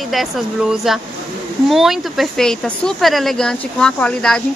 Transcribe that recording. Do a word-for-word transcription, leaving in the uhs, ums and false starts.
Dessas blusas, muito perfeita, super elegante, com a qualidade.